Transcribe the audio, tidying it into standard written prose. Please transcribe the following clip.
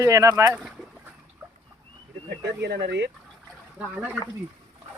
येणार नाही. इथे खड्ड्यात गेला ना रे. आला काहीतरी.